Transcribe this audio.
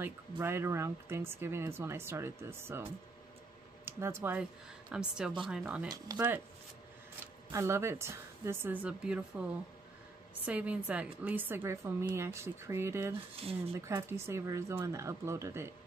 Like right around Thanksgiving is when I started this, so that's why I'm still behind on it. But I love it. This is a beautiful savings that Lisa GratefulMe actually created, and the Crafty Saver is the one that uploaded it.